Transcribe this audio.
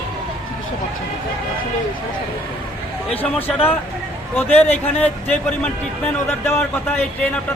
চিকিৎসা পাচ্ছেন না। আসলে সমস্যাটা কি? এই সমস্যাটা ওদের এখানে যে পরিমাণ ট্রিটমেন্ট ওদের দেওয়ার কথা, এই ট্রেন আপটা।